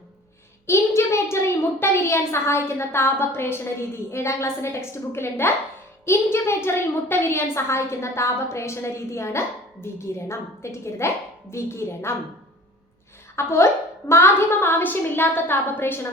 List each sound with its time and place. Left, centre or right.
0.7 s a child's voice: left
13.3 s a child's voice: left